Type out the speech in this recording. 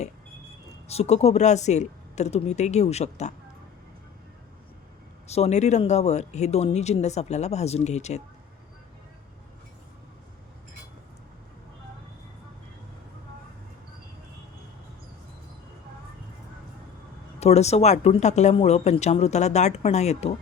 सुकं खोबरं असेल तर तुम्ही ते घेऊ शकता. सोनेरी रंगावर हे दोन्ही जिन्नस आपल्याला भाजून घ्यायचे आहेत. थोडंसं वाटून टाकल्यामुळं पंचामृताला दाटपणा येतो.